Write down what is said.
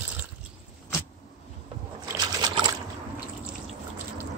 (no speech)